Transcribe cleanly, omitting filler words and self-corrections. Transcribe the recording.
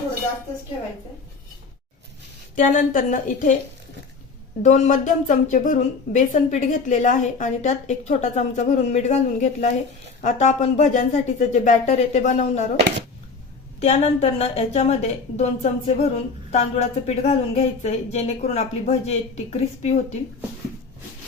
थोडं जास्तच ठेवायचं. त्यानंतर इथे 2 मध्यम चमचे भरून बेसन पीठ घेतलेलं आहे आणि त्यात एक छोटा चमचा भरून मीठ घालून घेतलं आहे. आता आपण भज्यांसाठीचं जे बॅटर आहे ते बनवणार आहोत. त्यानंतर याच्यामध्ये 2 चमचे भरून तांदूळाचं पीठ घालून घ्यायचंय, जेणेकरून आपली भजी ती क्रिस्पी होतील.